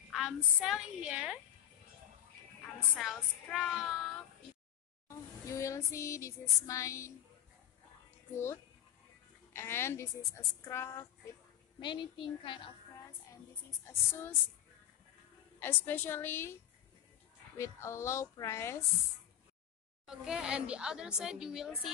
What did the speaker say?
I'm selling here. I'm sell scarf. You will see this is my good, and this is a scarf with many thing kind of price, and this is a shoes, especially with a low price. Okay, and the other side you will see.